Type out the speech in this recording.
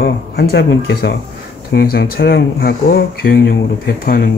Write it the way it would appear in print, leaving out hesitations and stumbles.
환자분께서 동영상 촬영하고 교육용으로 배포하는.